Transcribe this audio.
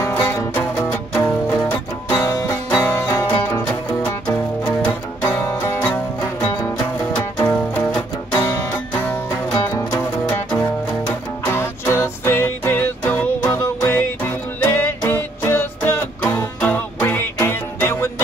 I just say there's no other way to let it just go away, and there would